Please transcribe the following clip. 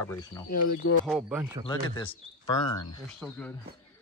You know. Yeah, they grow a whole bunch of Look at this fern. They're so good.